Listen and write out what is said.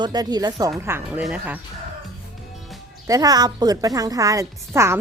รถได้ทีละสองถังเลยนะคะ แต่ถ้าเอาเปิดไปทางท้ายเนี่ยสาม